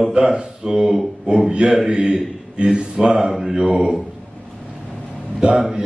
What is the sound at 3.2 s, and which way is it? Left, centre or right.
Mantra, centre.